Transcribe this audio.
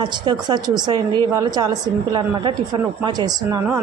నచ్చితే ఒకసారి చూసేయండి. ఇవాళ చాలా సింపుల్ అనమాట. టిఫిన్ ఉప్మా చేస్తున్నాను.